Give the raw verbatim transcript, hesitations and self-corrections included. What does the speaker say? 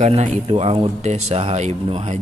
Kana itu aud teh saha Ibnu.